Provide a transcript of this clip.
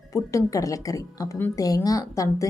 പുട്ടും കടലക്കറി. അപ്പം തേങ്ങ തണുത്ത്.